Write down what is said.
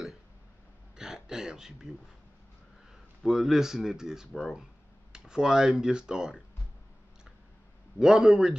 God damn, she beautiful. But listen to this, bro. Before I even get started. Woman